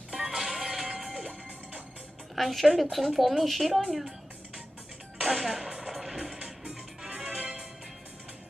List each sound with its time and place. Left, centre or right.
0.1 s music: centre
2.3 s speech: centre
5.2 s music: centre